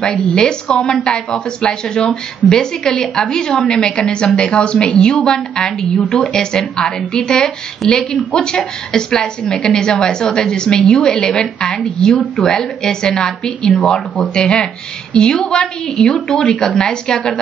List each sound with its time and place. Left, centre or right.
0.0 s a woman's voice: centre